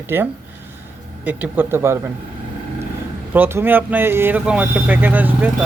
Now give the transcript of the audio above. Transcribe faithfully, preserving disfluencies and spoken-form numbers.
ATM active করতে পারবেন। প্রথমে আপনার এরকম একটা প্যাকেট আসবে।